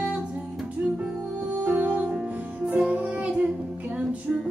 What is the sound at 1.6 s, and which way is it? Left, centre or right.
Music, right.